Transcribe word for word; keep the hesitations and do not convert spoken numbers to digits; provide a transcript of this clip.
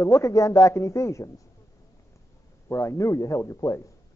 But look again back in Ephesians, where I knew you held your place.